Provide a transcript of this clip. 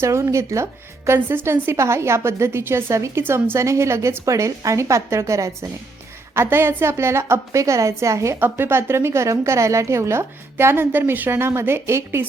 मिसळून घेतलं. कन्सिस्टन्सी पहा या पद्धतीची असावी की चमच्याने हे लगेच पडेल आणि पातळ करायचं नाही. आता याचे आपल्याला अप्पे करायचे आहे. अप्पे पात्र मी गरम करायला ठेवलं. त्यानंतर मिश्रणामध्ये 1 टी.